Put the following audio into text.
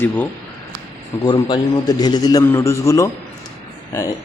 দিব। গরম পানির মধ্যে ঢেলে দিলাম নুডলসগুলো।